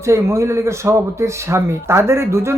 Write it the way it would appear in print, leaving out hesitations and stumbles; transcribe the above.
এই মহিলা লীগের সভাপতির স্বামী। তাদের এই দুজন।